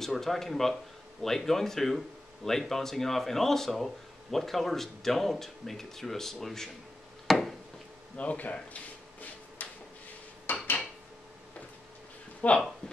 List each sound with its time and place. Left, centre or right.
0.0 s speech: centre
7.2 s a sound: centre
8.2 s speech: left
9.6 s a sound: left
10.5 s dishes: left
12.4 s speech: left